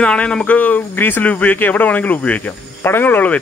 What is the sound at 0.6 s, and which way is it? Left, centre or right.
Speech, left.